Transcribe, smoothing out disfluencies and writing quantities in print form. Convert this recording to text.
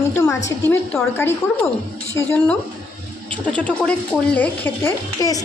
আমি তো মাছের ডিমের তরকারি করব, সেজন্য ছোট ছোট করে করলে খেতে টেস্ট।